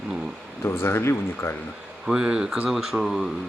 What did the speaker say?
Ну, То взагалі унікально. Ви казали, що